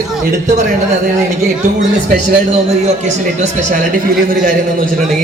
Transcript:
എടുത്തു പറയേണ്ടത്, അതായത് എനിക്ക് ഏറ്റവും കൂടുതൽ സ്പെഷ്യലായിട്ട് തോന്നുന്ന ഈ ഒക്കേഷനിൽ ഏറ്റവും സ്പെഷ്യാലിറ്റി ഫീൽ ചെയ്യുന്ന ഒരു കാര്യം എന്താണെന്ന് വെച്ചിട്ടുണ്ടെങ്കിൽ.